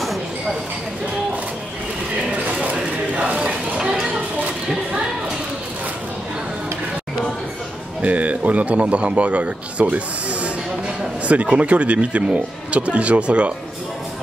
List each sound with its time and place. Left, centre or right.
2.7 s a sound: right
8.0 s a man's voice: right
11.5 s a man's voice: right